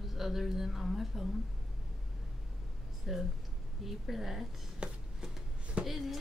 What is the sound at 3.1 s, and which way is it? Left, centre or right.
A woman's voice, centre.